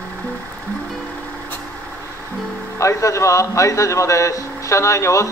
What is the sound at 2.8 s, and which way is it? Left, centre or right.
A man's voice, left.